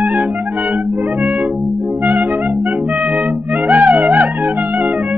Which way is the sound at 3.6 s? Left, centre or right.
Right.